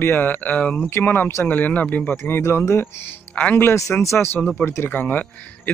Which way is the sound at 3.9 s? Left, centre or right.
Left.